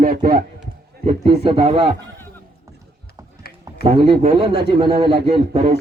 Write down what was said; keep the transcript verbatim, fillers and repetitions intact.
त्या तेहतीस धावा. चांगली गोलंदाजी म्हणावी लागेल परेश.